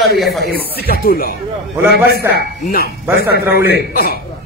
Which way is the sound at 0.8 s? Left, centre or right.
Left.